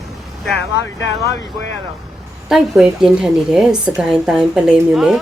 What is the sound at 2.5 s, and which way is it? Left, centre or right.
A woman's voice, centre.